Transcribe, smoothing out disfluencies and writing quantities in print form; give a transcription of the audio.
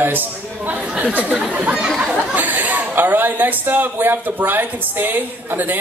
Guys. All right, next up, we have The Bride Can Stay on the dance.